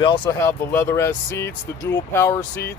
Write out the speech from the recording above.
They also have the leatherette seats, the dual power seats.